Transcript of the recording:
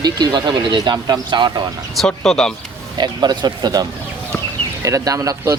বিক্রির কথা বলে দিই, দাম টাম চাওয়া টাওয়া না, ছোট্ট দাম, একবারে ছোট্ট দাম। এটার দাম রাখবো।